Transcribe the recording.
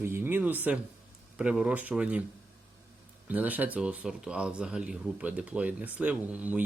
Свої мінуси при вирощуванні не лише цього сорту, але взагалі групи диплоїдних слив.